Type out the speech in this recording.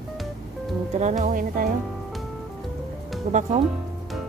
Tara na, uwi na tayo. Go back home.